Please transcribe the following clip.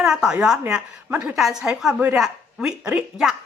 นาต่อยอดเนี้ยมันคือการใช้ความวิริยะ